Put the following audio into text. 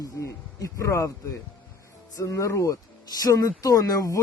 І правди. Це народ, що не тоне в.